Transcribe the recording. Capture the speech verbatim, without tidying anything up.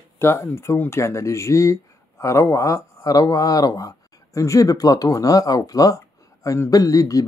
تاع المثوم تاعنا اللي يجي روعه روعه روعه. نجيب بلاطو هنا أو plat، نبل يدي.